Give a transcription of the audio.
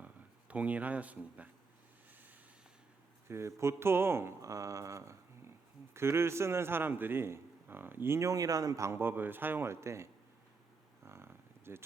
동일하였습니다. 보통 글을 쓰는 사람들이 인용이라는 방법을 사용할 때 이제